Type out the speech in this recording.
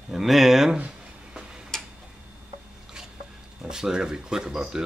And then, I say I gotta be quick about this.